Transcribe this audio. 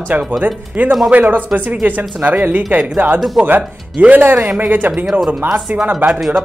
ஆக போகுது. இந்த மொபைலோட ஸ்பெசிபிகேஷன்ஸ் நிறைய லீக் ஆயிருக்குது. அது போக 7000 mAh அப்படிங்கிற ஒரு மேசிவான பேட்டரியோட.